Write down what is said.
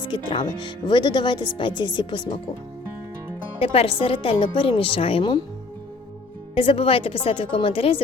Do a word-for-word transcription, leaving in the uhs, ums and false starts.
Трави. Ви додавайте спеції всі по смаку. Тепер все ретельно перемішаємо. Не забувайте писати в коментарях,